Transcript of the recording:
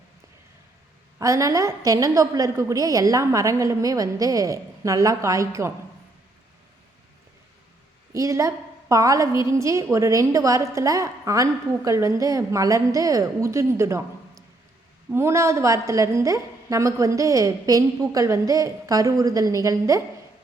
அதனால் தென்னந்தோப்பில் இருக்கக்கூடிய எல்லா மரங்களுமே வந்து நல்லா காய்க்கும். இதில் பாலை விரிஞ்சு ஒரு 2 வாரத்தில் ஆண் பூக்கள் வந்து மலர்ந்து உதிர்ந்துடும். மூணாவது வாரத்துலேருந்து நமக்கு வந்து பெண் பூக்கள் வந்து கருவுறுதல் நிகழ்ந்து.